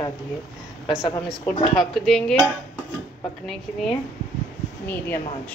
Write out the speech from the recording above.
दिए। बस अब हम इसको ढक देंगे पकने के लिए मीडियम आंच।